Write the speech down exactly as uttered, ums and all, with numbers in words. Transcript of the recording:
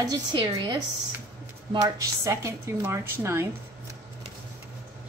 Sagittarius, March second through March ninth.